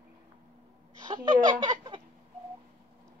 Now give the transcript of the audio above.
Yeah.